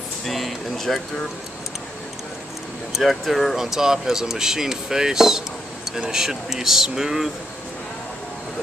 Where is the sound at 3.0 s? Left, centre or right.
Centre.